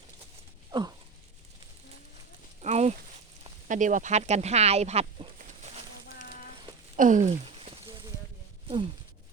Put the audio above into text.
โอ้ เอา ก็เดี๋ยวว่าพัดกันทายพัด เออ